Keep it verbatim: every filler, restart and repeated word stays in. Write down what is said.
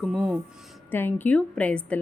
Thank you. Praise the.